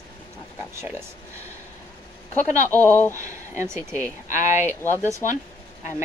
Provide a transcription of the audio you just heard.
I forgot to show this. Coconut oil MCT. I love this one. I